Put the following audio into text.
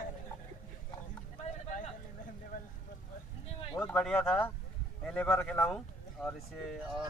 बहुत बढ़िया था, पहले बार खेला हूँ और इसे और।